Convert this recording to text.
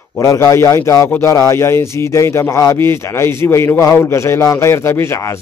Wararka ayaa intaa ku daraya in sii daynta maxaabiistan ay si weyn uga howlgashay Laanqayrta Bisha Cas.